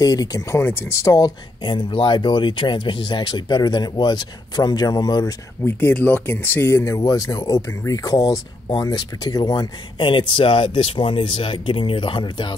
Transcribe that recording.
Components installed, and the reliability of transmission is actually better than it was from General Motors. We did look and see, and there was no open recalls on this particular one, and it's this one is getting near the 100,000.